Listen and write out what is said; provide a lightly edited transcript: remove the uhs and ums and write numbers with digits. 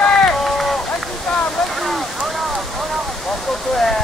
Leží tam, leží!